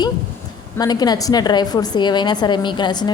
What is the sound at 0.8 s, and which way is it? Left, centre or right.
A woman's voice, centre.